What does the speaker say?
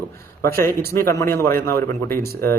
പക്ഷേ it's me കൺമണി എന്ന് പറയുന്ന ഒരു പെൺകുട്ടി.